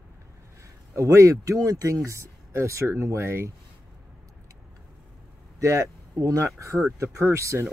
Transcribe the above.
A way of doing things a certain way that will not hurt the person.